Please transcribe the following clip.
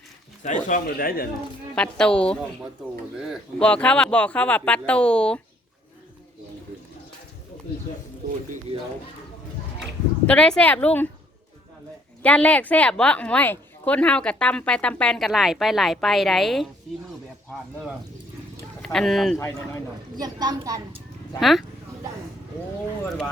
ใส่ซองเลยได้เดี๋ยวนี้ ปะโต น้องมาโตเด้ บอกเขาว่าปะโต โตสีเขียว ตัวได้แซ่บลุงจานแรกแซ่บบ่ห่วยคนเฮากับตำไปตำแปนกันหลายไปหลายไปได้ ซีมือแบบผ่านเลย อัน ไทยน้อยๆหน่อย เยี่ยมตามกัน ฮะ โอ้ยหวาน